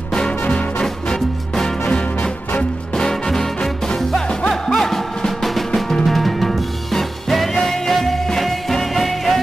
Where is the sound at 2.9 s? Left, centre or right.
Centre.